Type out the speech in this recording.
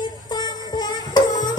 Tambah.